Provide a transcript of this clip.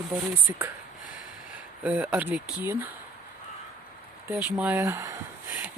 Барисик Арлекін теж має.